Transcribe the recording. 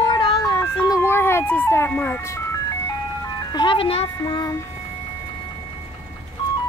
$4 in the Warheads is that much. I have enough, Mom.